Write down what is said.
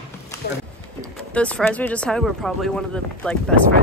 Those fries we just had were probably one of the best fries.